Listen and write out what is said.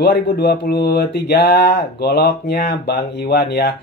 2023 goloknya Bang Iwan ya.